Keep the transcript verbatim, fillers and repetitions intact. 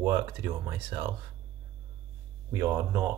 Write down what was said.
Work to do on myself. We are not.